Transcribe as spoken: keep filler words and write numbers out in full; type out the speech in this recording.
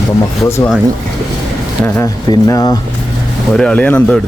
അപ്പം മഖ്ബൂസ് വാങ്ങി. ഏ, പിന്നെ ഒരു അളിയൻ എന്തോ എടുത്തു.